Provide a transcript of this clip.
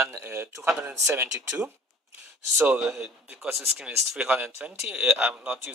272. So because the screen is 320, I'm not using.